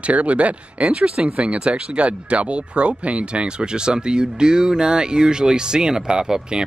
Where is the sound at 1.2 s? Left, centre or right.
Right.